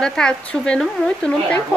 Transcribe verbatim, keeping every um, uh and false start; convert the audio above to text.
Tá chovendo muito, não tem como.